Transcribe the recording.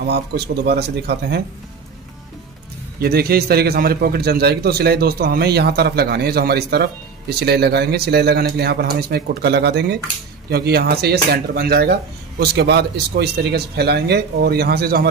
हम आपको इसको दोबारा से दिखाते हैं। ये देखिए इस तरीके से हमारी पॉकेट जम जाएगी। तो सिलाई दोस्तों हमें यहाँ तरफ लगानी है, जो हमारी इस तरफ ये सिलाई लगाएंगे। सिलाई लगाने के लिए यहाँ पर हम इसमें एक कुटका लगा देंगे, क्योंकि यहाँ से ये सेंटर बन जाएगा। उसके बाद इसको इस तरीके से फैलाएंगे और यहाँ से जो हमारा